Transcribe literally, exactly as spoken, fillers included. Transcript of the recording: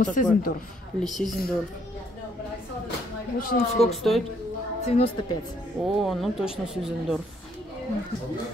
Сизендорф. Или Сизендорф. Очень Сколько стоит? девяносто пять. О, ну точно Сюзендорф.